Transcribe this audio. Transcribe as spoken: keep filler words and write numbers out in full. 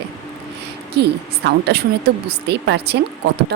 কি সাউন্ডটা শুনে তো বুঝতেই পারছেন কতটা।